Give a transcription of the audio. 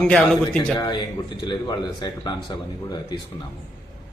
ఇంకేమైనా గుర్తించారు? ఏం గుర్తించలేదు. వాళ్ళ సైట్ ప్లాన్స్ అవన్నీ కూడా తీసుకున్నాము.